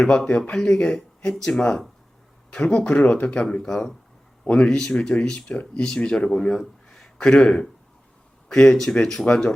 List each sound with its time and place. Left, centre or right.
0.3 s speech: left
3.4 s a man's voice: centre